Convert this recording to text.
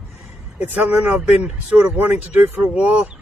It's something I've been sort of wanting to do for a while.